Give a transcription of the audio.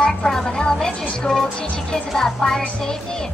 From an elementary school teaching kids about fire safety.